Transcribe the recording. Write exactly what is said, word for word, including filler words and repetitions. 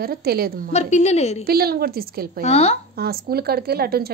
తెలియదు. మరి పిల్లలు? పిల్లల్ని కూడా తీసుకెళ్ళిపోయారు. ఆ స్కూల్ కాడికి వెళ్ళి అటు నుంచి.